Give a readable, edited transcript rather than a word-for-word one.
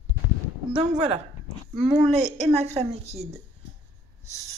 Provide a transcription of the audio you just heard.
Donc voilà, mon lait et ma crème liquide.